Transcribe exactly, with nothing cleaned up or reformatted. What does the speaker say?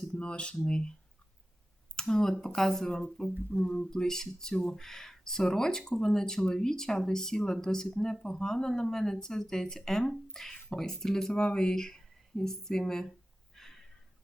Ношений. От, показую вам ближче цю сорочку, вона чоловіча, але сіла досить непогано на мене. Це, здається, М. Ой, стилізувала їх із цими.